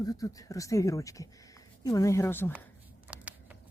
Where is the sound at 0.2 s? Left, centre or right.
Centre.